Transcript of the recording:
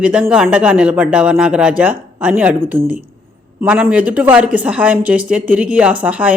విధంగా అండగా నిలబడ్డావా నాగరాజా అని అడుగుతుంది. మనం ఎదుటివారికి సహాయం చేస్తే తిరిగి ఆ సహాయం.